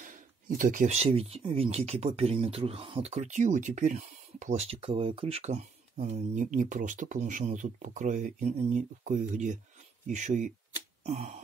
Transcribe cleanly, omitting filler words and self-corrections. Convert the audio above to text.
Итак, я все винтики по периметру открутил, и теперь пластиковая крышка. Она не просто, потому что она тут по краю и кое-где еще и.